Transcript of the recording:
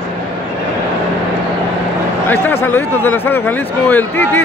Ahí está, saluditos del Estadio Jalisco, el Titi.